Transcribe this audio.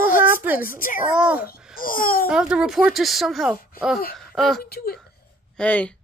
What happened? Oh, I have to report this somehow. Do it. Hey.